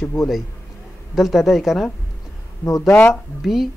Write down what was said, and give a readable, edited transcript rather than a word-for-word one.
ګولئ دلته دی کنه، نو دا بی.